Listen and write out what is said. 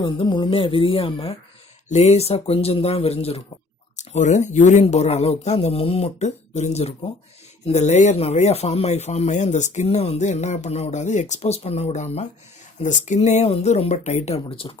வந்து முழுமையாக விரியாமல் லேசாக கொஞ்சம் தான் விரிஞ்சிருக்கும். ஒரு யூரின் போகிற அளவுக்கு தான் அந்த முன்முட்டு விரிஞ்சிருக்கும். இந்த லேயர் நிறையா ஃபார்ம் ஆகி அந்த ஸ்கின்னை வந்து என்ன பண்ண விடாது, எக்ஸ்போஸ் பண்ண விடாமல் அந்த ஸ்கின்னையே வந்து ரொம்ப டைட்டாக பிடிச்சிருக்கும்.